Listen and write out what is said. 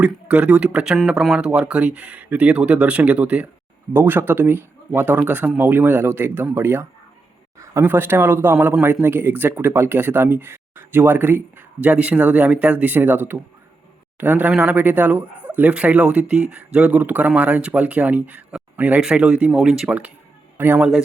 एवढी गर्दी होती, प्रचंड प्रमाणात वारकरी इथे येत होते, दर्शन घेत होते. बघू शकता तुम्ही वातावरण कसं माऊलीमय झालं होतं, एकदम बढिया. आम्ही फर्स्ट टाईम आलो होतो, तर आम्हाला पण माहीत नाही की एक्झॅक्ट कुठे पालखी असेल. तर आम्ही जे वारकरी ज्या दिशेने जात होते, आम्ही त्याच दिशेने जात होतो. त्यानंतर आम्ही नानापेठ येथे आलो. लेफ्ट साईडला होती ती जगद्गुरू तुकाराम महाराजांची पालखी आणि राईट साईडला होती ती माऊलींची पालखी. आणि आम्हाला जायचं.